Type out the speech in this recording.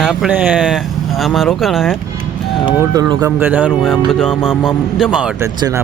આપણે આમાં રોકાણા હે. હોટલનું કામકાજ સારું હોય, આમ બધું આમાં આમ આમ જમાવટ જ છે ને.